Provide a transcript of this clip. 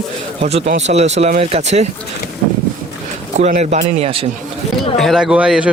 হযরত মুহাম্মদ সাল্লাল্লাহু আলাইহি সাল্লামের কাছে কোরআনের বাণী নিয়ে আসেন। হেরা গুহায় এসে।